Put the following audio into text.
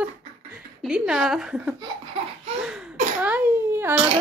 Lina. Ay, arada.